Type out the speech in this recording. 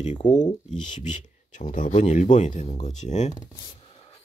1이고 22. 정답은 1번이 되는 거지.